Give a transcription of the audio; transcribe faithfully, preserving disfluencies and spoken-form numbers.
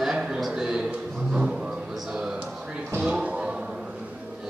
Akron today was uh, pretty cool.